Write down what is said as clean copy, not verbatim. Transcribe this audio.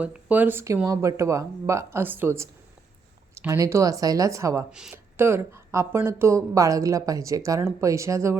Purse किंवा बटवा असतोच आणि तो असायलाच हवा. तर आपण तो बाळगला पाहिजे, कारण पैशाजवळ.